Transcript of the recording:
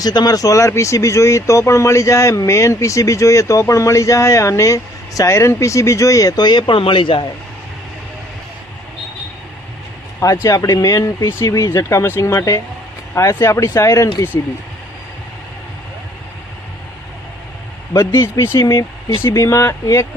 પછી તમારે solar PCB જોઈએ તો પણ મળી જાય, મેન પીસીબી જોઈએ તો પણ મળી જાય અને સાયરન પીસીબી જોઈએ તો એ પણ મળી જાય. આ છે આપણી મેન પીસીબી ઝટકા મશીન માટે. આ છે આપણી સાયરન પીસીબી. બધી જ પીસીબીમાં એક.